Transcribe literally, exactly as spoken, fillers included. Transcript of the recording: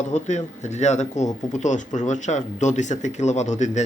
годин. Для такого побутового споживача до десяти кіловат годин.